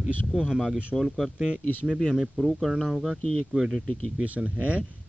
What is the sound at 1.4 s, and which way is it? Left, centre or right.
Speech, right.